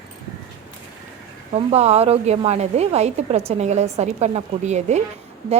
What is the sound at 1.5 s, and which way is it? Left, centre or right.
Speech, right.